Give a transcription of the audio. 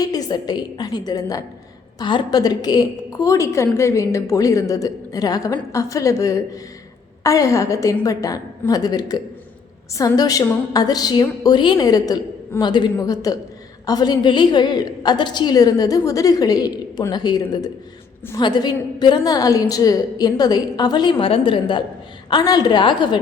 வேட்டி சட்டை அணிந்திருந்தான். பார்ப்பதற்கே கோடி கண்கள் வேண்டும் போல் இருந்தது. ராகவன் அவ்வளவு அழகாக தென்பட்டான் மதுவிற்கு. சந்தோஷமும் அதிர்ச்சியும் ஒரே நேரத்தில் மதுவின் முகத்தில். அவளின் விழிகள் அதிர்ச்சியில் இருந்தது, உதடுகளில் புன்னகை இருந்தது. மதுவின் பிறந்த நாள் என்று என்பதை அவளே மறந்திருந்தாள். ஆனால் ராகவன்.